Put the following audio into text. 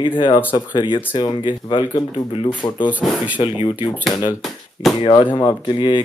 उम्मीद है आप सब खैरियत से होंगे। Welcome to Billu photos official YouTube channel. ये आज हम आपके लिए।